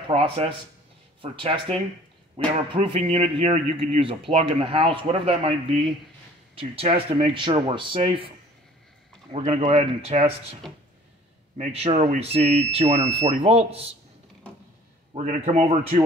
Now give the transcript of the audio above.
Process for testing. We have a proofing unit here. You could use a plug in the house, whatever that might be, to test and make sure we're safe. We're going to go ahead and test, make sure we see 240 volts. We're going to come over to